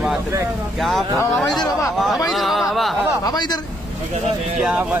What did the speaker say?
क्या बाबा इधर, बाबा बाबा इधर, बाबा बाबा इधर। क्या बात।